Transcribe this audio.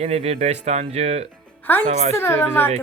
Yeni bir destancı Hangi sıralama savaşçı bizi.